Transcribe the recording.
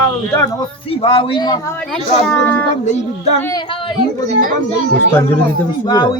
নমঃ শিবায় নমঃ। ধূপদীপং নৈবেদ্যং ধূপদীপং। পুষ্পাঞ্জলি দিতে। শিবায়।